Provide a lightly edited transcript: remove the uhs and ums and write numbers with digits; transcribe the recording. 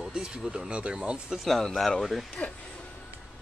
These people don't know their months. It's not in that order.